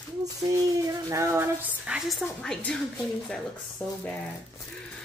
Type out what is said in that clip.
We'll see. I don't know. I just don't like doing paintings that look so bad.